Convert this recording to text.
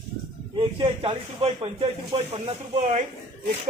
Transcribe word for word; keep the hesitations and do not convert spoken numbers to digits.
एकशे चाळीस रुपये, पंचेचाळीस रुपये, पन्नास रुपये, एक.